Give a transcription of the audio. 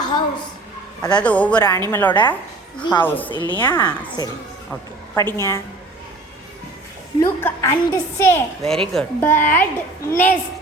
House. அதாவது ஒவ்வொரு அனிமலோட house இல்லையா? சரி, ஓகே, படிங்க. Look and say. Very good. Bird nest.